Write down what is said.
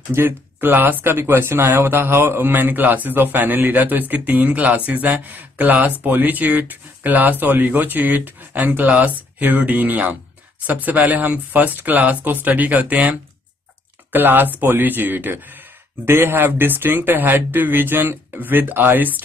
ये क्लास का भी क्वेश्चन आया हुआ था, how many classes of Annelida, तो इसकी तीन क्लासेस हैं, class Polychaete, class Oligochaete and class Hirudinea. सबसे पहले हम फर्स्ट क्लास को स्टडी करते हैं, class Polychaete. They have distinct head division with eyes.